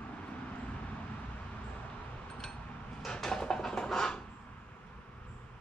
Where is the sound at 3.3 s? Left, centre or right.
Centre.